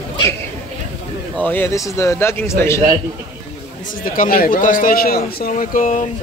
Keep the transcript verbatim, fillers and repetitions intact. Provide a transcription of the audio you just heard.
Oh yeah, this is the daging station. This is the kambing putar station. Assalamualaikum.